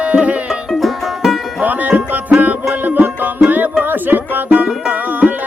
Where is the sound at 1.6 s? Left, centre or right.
Right.